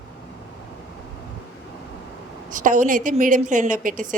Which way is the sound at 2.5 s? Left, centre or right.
Right.